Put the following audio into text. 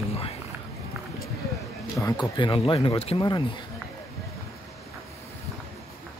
راح نكوبينا ال live، نقعد كيما راني.